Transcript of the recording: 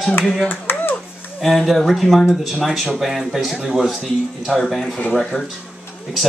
Jr. And Rickey Minor, the Tonight Show Band, basically was the entire band for the record, except